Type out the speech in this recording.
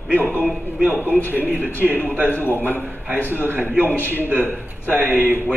没有公权力的介入，但是我们还是很用心的在维。